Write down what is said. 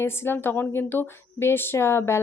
এসেছিলাম তখন কিন্তু বেশ বেলা।